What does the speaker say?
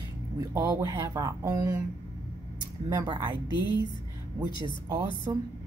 We all will have our own member IDs, which is awesome.